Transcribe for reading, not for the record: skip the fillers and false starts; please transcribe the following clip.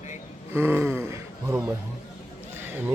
બરોબર.